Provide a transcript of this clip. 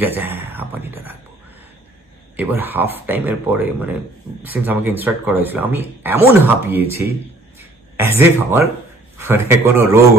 আছে, হ্যাঁ হাঁপানিটা রাখবো। এবার হাফ টাইমের পরে মানে সিন্স আমাকে ইনস্ট্রাক্ট করা হয়েছিল, আমি এমন হাঁপিয়েছি অ্যাজ if আমার মানে কোনো রোগ।